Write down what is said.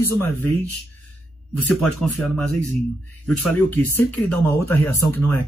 Mais uma vez, você pode confiar no Mazeizinho. Eu te falei o quê? Sempre que ele dá uma outra reação que não é